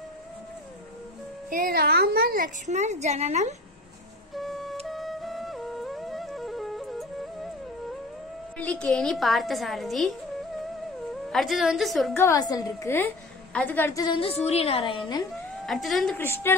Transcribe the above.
இது ராமர் லக்ஷ்மணர் ஜனனம். கேணி பார்த்தசாரதி. அடுத்தது வந்து சொர்க்கவாசல் இருக்கு. அதுக்கு அடுத்தது வந்து சூரிய நாராயணன். அடுத்தது வந்து கிருஷ்ணர்.